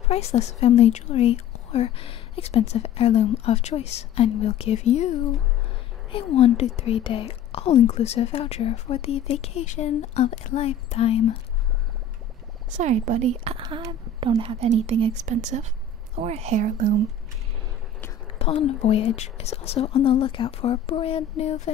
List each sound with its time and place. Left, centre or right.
0.1 s speech: left
12.7 s a woman's voice: right
18.4 s speech: left